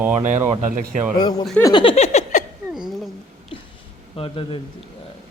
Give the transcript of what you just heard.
ഓണയർ autorickshaw. Auto തിരിച്ച്.